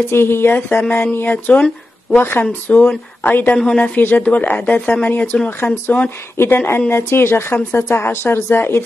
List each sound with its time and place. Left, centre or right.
0.1 s speech: left
1.5 s speech: centre
2.1 s speech: left
2.4 s speech: left
3.5 s a woman's voice: centre
3.9 s speech: left
5.6 s speech: left